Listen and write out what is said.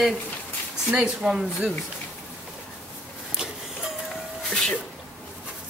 Snakes from zoos.